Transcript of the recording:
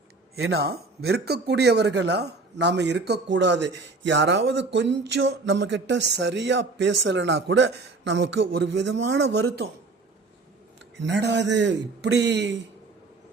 ஏன்னா வெறுக்கக்கூடியவர்களா நாம் இருக்கக்கூடாது. யாராவது கொஞ்சம் நம்மக்கிட்ட சரியாக பேசலைன்னா கூட நமக்கு ஒரு விதமான வருத்தம், என்னடா இது இப்படி.